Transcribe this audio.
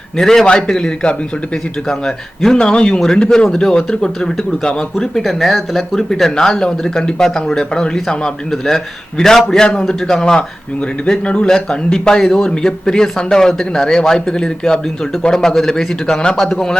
நிறைய வாய்ப்புகள் இருக்கு அப்படின்னு சொல்லிட்டு பேசிட்டு இருக்காங்க. இருந்தாலும் இவங்க ரெண்டு பேரும் வந்துட்டு ஒருத்தருக்கு ஒருத்தர் விட்டு கொடுக்காம குறிப்பிட்ட நேரத்துல குறிப்பிட்ட நாள்ல வந்துட்டு கண்டிப்பா தங்களுடைய படம் ரிலீஸ் ஆகணும் அப்படின்றதுல விடாப்புடியா இருந்து வந்துட்டு இருக்காங்களாம். இவங்க ரெண்டு பேருக்கு நடுவுல கண்டிப்பா ஏதோ ஒரு மிகப்பெரிய சண்டை வரதுக்கு நிறைய வாய்ப்புகள் இருக்கு அப்படின்னு சொல்லிட்டு கோடம்பாக்கத்துல பேசிட்டு இருக்காங்கன்னா பாத்துக்கோங்களேன்.